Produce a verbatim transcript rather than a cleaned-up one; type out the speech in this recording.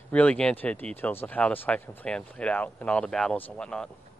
Really get into the details of how the Schlieffen Plan played out and all the battles and whatnot.